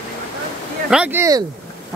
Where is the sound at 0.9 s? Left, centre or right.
Centre.